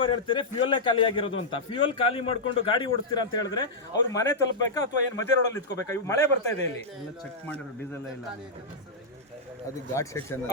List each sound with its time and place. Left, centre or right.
0.0 s a man's voice: left
9.9 s speech: centre